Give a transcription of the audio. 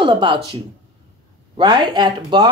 About you, right? At the bar.